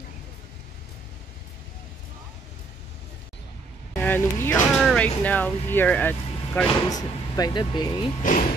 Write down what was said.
And we are right now here at Gardens by the Bay.